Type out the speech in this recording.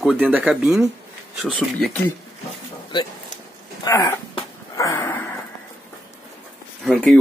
Ficou dentro da cabine. Deixa eu subir aqui. Arranquei.